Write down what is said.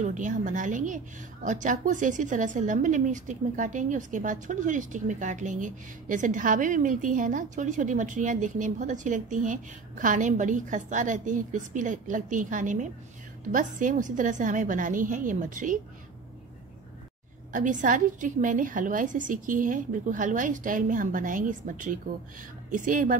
रोटियां हम बना लेंगे और चाकू से इसी तरह से लंबे लंबी स्टिक में काटेंगे। उसके बाद छोटी छोटी स्टिक में काट लेंगे। जैसे ढाबे में मिलती है ना छोटी छोटी मठरियाँ, देखने में बहुत अच्छी लगती हैं, खाने में बड़ी खस्ता रहती हैं, क्रिस्पी लगती हैं खाने में। तो बस सेम उसी तरह से हमें बनानी है ये मठरी। अब ये सारी ट्रिक मैंने हलवाई से सीखी है, बिल्कुल हलवाई स्टाइल में हम बनाएंगे इस मठरी को। इसे एक बार।